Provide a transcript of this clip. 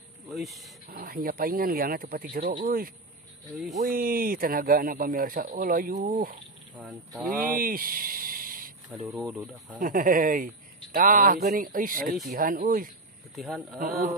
Wis. Ah, ya paingan liangna teu pati jero euy. Wih, tenagana pemirsa. Oh layuh. Mantap. Wis. Aduh, rudud akang. Hei. Tah geuning euy getihan euy. Getihan.